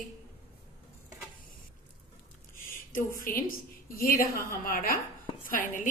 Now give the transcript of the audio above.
तो फ्रेंड्स, ये रहा हमारा फाइनली।